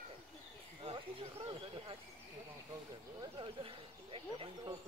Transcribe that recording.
Die was niet zo groot hoor, die hartje. Ik wel een groot hebben. Mooi groot. Echt.